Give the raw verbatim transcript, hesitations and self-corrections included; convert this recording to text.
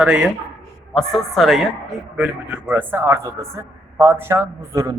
Sarayın, asıl sarayın ilk bölümüdür burası, arz odası. Padişahın huzurunda.